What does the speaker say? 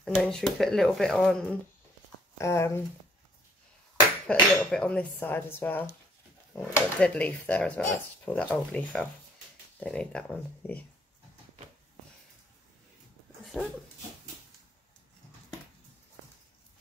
And then should we put a little bit on, put a little bit on this side as well. Oh, we've got a dead leaf there as well. Let's just pull that old leaf off. Don't need that one. Yeah. That's it.